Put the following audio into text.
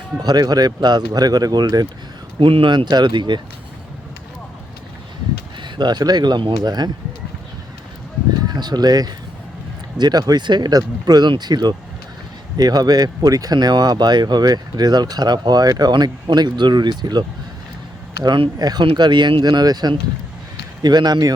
ঘরে ঘরে প্লাস, ঘরে ঘরে গোল্ডেন, উন্নয়ন চারিদিকে। তো আসলে এগুলো মজা। হ্যাঁ, আসলে যেটা হয়েছে এটা প্রয়োজন ছিল। এভাবে পরীক্ষা নেওয়া বা এভাবে রেজাল্ট খারাপ হওয়া এটা অনেক অনেক জরুরি ছিল। কারণ এখনকার young generation, even আমিও।